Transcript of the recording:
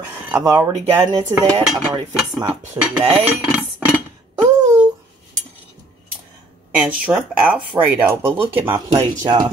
I've already gotten into that. I've already fixed my plates. Ooh. And shrimp Alfredo. But look at my plate, y'all.